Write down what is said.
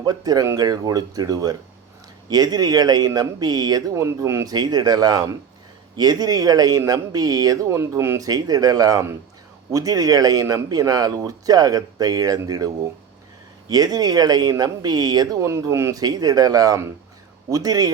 உபத்திரங்கள் கொடுத்திடுவர். எதிரிகளை நம்பி எது ஒன்றும் செய்திடலாம். எதிரிகளை நம்பி எது ஒன்றும் செய்திடலாம். உதிரிகளை நம்பினால் உற்சாகத்தை இழந்திடுவோம். எதிரிகளை நம்பி எது ஒன்றும் செய்திடலாம். உதிரி.